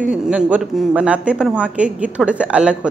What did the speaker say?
गंगौर बनाते हैं, पर वहाँ के गीत थोड़े से अलग होते।